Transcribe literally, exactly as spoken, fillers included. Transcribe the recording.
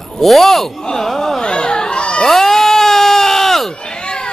Oh! Oh!